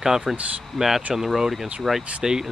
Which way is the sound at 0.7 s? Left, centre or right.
Centre.